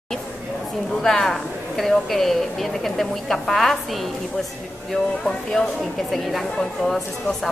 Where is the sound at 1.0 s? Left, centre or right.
Centre.